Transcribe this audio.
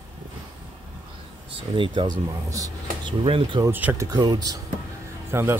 78,000 miles. So we ran the codes, checked the codes, found out.